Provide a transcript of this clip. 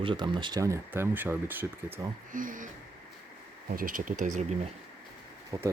Tam na ścianie. Te musiały być szybkie, co? Chodź, jeszcze tutaj zrobimy.